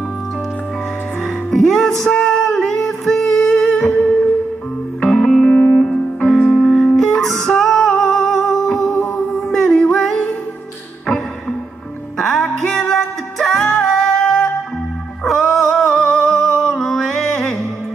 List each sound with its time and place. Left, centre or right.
1.2 s music: centre
5.5 s music: left
5.8 s music: centre
12.2 s music: centre
15.2 s music: centre
15.6 s music: centre